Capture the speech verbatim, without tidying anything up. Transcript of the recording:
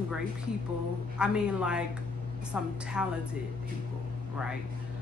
Great people. I mean, like some talented people, right?